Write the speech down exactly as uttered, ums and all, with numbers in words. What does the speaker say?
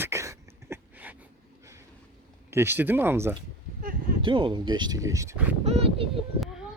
Geçti değil mi Hamza? Değil mi oğlum? Geçti geçti. Ama dedim.